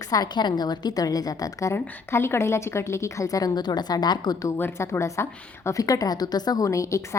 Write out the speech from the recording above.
सारख्या रंगावरती तळले जातात, कारण खाली कढईला चिकटले की खालचा रंग थोडासा डार्क होतो, वरचा थोडासा फिकट राहतो. तसं होऊ नये. एक.